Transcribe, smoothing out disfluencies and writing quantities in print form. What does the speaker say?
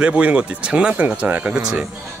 그래 보이는 것도 장난감 같잖아, 약간, 그치?